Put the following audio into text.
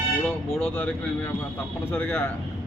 3వ తారీఖున తప్పనిసరిగా.